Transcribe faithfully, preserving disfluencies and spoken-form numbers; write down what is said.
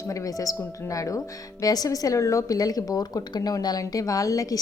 మరి వేసేసుకుంటున్నాడు. వేసవి సెలవుల్లో పిల్లలకి బోర్ కొట్టకుండా ఉండాలంటే వాళ్ళకి.